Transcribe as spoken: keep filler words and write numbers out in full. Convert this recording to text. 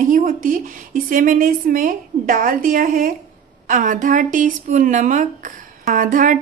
नहीं होती, इसे मैंने इसमें डाल दिया है। आधा टीस्पून नमक, आधा।